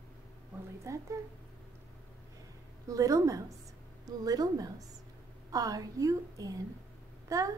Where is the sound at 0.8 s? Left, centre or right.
Right.